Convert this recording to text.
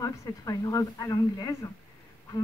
Robe, cette fois une robe à l'anglaise, qu'on